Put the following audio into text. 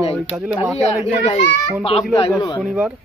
ওই কাজলের মাকে অনেকদিন আগে ফোন করেছিল শনিবার।